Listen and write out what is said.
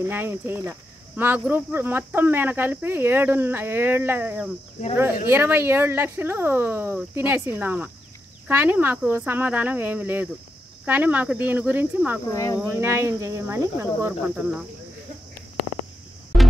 న్యాయం చేయలే. మా గ్రూప్ మొత్తం మీద కలిపి 27 లక్షలు తినేసిందామ. కానీ మాకు సమాధానం ఏమి లేదు. కానీ మాకు దీని గురించి మాకు న్యాయం చేయమని మేము కోరుకుంటున్నాం.